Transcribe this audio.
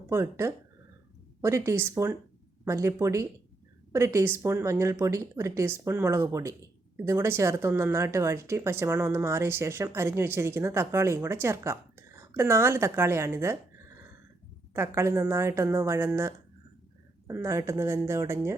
ഉപ്പിട്ട് 1 ടീസ്പൂൺ മല്ലിപ്പൊടി, 1 ടീസ്പൂൺ മഞ്ഞൾപ്പൊടി, 1 ടീസ്പൂൺ മുളക് പൊടി ഇതും കൂടെ ചേർത്തൊന്ന് നന്നായിട്ട് വഴറ്റി പച്ചമണം ഒന്ന് മാറിയ ശേഷം അരിഞ്ഞു വെച്ചിരിക്കുന്ന തക്കാളിയും കൂടെ ചേർക്കാം. ഒരു 4 തക്കാളിയാണിത്. തക്കാളി നന്നായിട്ടൊന്ന് വഴന്ന് നന്നായിട്ടൊന്ന് വെന്ത് ഉടഞ്ഞ്.